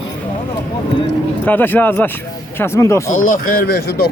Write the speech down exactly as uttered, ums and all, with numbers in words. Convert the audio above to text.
Qardaş razılaş. Kasımın dostu. Allah xeyir versin.